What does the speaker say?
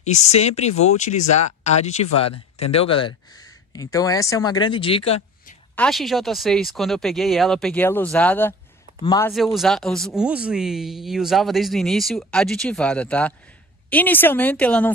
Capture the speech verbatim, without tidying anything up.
E sempre vou utilizar a aditivada, entendeu, galera? Então essa é uma grande dica. A X J seis, quando eu peguei ela, eu peguei ela usada, mas eu usa, uso e, e usava desde o início aditivada, tá? Inicialmente ela não